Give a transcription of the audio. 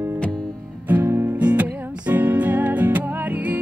Say I'm sitting at a party.